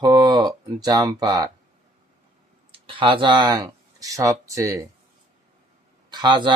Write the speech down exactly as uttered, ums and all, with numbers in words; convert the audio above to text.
Jumper. খাজাং সবচেয়ে। খাজা।